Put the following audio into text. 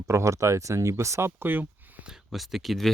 Прогортається ніби сапкою. Ось такі дві.